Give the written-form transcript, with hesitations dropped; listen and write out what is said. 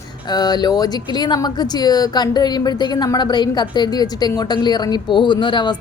Logically നമുക്ക് കണ്ടു കഴിയുമ്പോഴത്തേക്കും നമ്മുടെ ബ്രെയിൻ കത്തെഴുതി വെച്ചിട്ട് എങ്ങോട്ടെങ്കിലും ഇറങ്ങി പോകുന്ന ഒരവസ്ഥ.